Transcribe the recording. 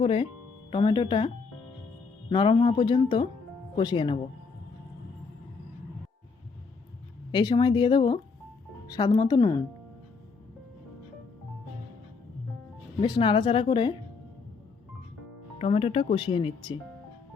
করে টমেটোটা নরম হওয়া পর্যন্ত কষিয়ে নেব। এই সময় দিয়ে দেবো স্বাদ মতো নুন। বেশ নাড়াচাড়া করে টমেটোটা কষিয়ে নিচ্ছি।